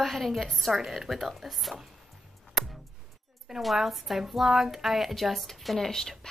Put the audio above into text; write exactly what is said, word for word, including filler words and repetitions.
Go ahead and get started with all this. So it's been a while since I vlogged. I just finished